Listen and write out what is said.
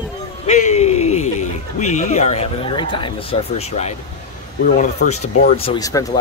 Whee! We are having a great time. This is our first ride. We were one of the first to board, so we spent a lot.